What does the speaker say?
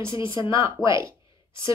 And it's in that way. So.